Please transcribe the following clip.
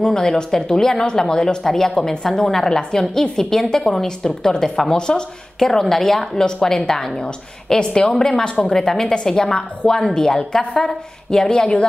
Uno de los tertulianos, la modelo estaría comenzando una relación incipiente con un instructor de famosos que rondaría los 40 años. Este hombre, más concretamente, se llama Juan de Alcázar y habría ayudado